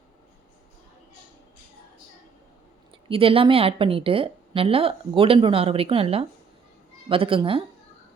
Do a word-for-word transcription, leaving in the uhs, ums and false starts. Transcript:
இது எல்லாமே ஆட் பண்ணிவிட்டு நல்லா கோல்டன் ப்ரௌன் ஆகிற வரைக்கும் நல்லா வதக்குங்க.